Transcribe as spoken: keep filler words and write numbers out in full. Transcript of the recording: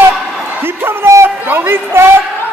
Keep coming up. Don't reach back.